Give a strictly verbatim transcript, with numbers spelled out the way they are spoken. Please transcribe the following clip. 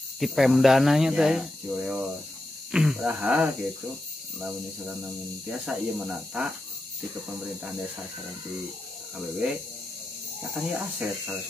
Di Pemdana nya teh. Ya, Cileos. Padahal gitu, lamun misalkan namun tiasa ieu menata di ke pemerintahan desa sareng di K B B ya kan ya aset. Salah.